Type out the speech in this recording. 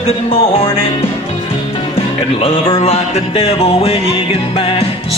Good morning and love her like the devil when you get back.